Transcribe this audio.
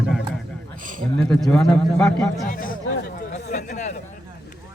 એમને તો જોવાના બાકી જ છે.